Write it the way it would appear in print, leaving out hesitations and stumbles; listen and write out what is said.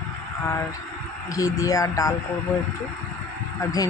আর ঘি দিয়ে আর ডাল করবো একটু, আর ভেন্ডি।